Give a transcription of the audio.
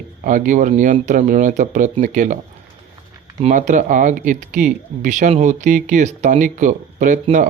आगीवर नियंत्रण मिळवण्याचा प्रयत्न केला. मात्र आग इतकी भीषण होती की स्थानिक प्रयत्न.